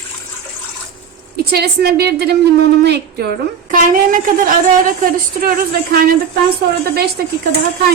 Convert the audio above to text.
İçerisine bir dilim limonumu ekliyorum. Kaynayana kadar ara ara karıştırıyoruz ve kaynadıktan sonra da 5 dakika daha.